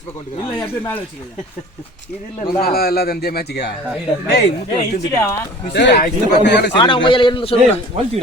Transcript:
இல்ல, எப்பயும் மேல வச்சுக்கோங்க. இது இல்ல. ரொம்ப நாளா இல்லாத இந்த மேட்சுக்கா? ஆனா உங்க இலையில சொல்லுங்க.